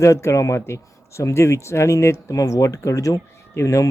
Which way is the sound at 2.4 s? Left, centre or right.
Left.